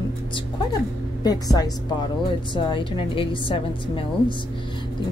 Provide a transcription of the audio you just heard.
It's quite a big size bottle. It's 887 mils. The